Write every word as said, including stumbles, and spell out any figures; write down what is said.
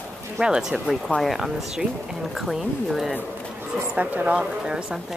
Relatively quiet on the street and clean. You wouldn't suspect at all that there was something.